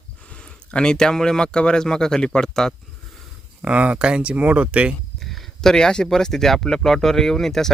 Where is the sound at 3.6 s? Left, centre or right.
Right.